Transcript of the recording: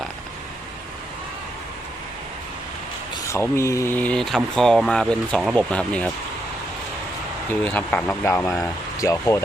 เขามีทำคอมาเป็น2ระบบนะครับนี่ครับ คือทำปากน็อกดาวน์มาเกี่ยวโพด